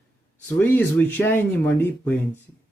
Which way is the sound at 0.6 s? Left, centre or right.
Centre.